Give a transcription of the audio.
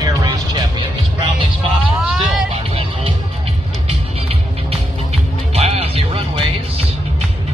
Air Race champion. Is proudly sponsored still by Red Bull. By Aussie Runways.